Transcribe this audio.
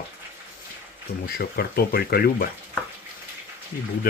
Тому що картопелька любе і буде.